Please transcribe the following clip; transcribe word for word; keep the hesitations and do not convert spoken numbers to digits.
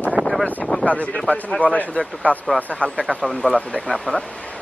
একেবারে সিম্পল কাজের ভিতরে পাচ্ছেন। গলায় শুধু একটু কাজ করা আছে, হালকা কাজ পাবেন গলাতে, দেখেন আপনারা।